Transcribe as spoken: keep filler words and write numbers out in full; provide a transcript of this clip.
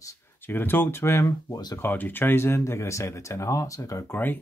So you're gonna talk to him. What is the card you've chosen? They're gonna say the ten of hearts. I go, great.